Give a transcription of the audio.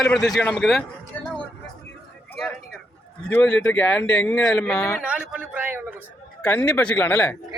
പ്രതീക്ഷിക്കണം നമുക്കിത് 20 litre guarantee എങ്ങനെയാലും. കന്നി പശുക്കളാണ് അല്ലേ?